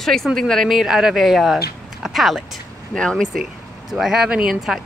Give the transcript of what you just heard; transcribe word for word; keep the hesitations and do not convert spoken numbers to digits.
Show you something that I made out of a, uh, a pallet. Now let me see. Do I have any intact